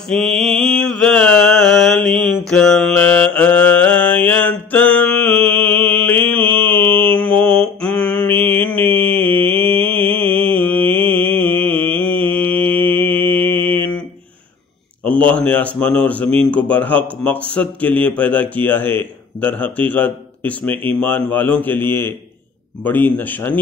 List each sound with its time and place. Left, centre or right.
0.1 s mantra: centre
8.8 s mantra: centre
9.1 s mantra: centre
9.6 s mantra: centre
9.8 s mantra: centre
15.0 s a sound: centre
15.8 s a man's voice: centre